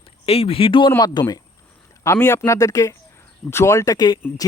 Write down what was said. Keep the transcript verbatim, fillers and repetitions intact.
এই ভিডিওর মাধ্যমে আমি আপনাদেরকে জলটাকে যে।